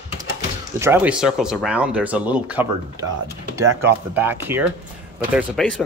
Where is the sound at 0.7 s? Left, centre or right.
Centre.